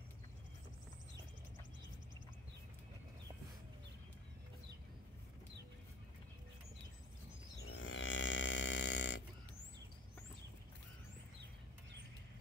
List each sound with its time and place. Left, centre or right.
7.7 s music: left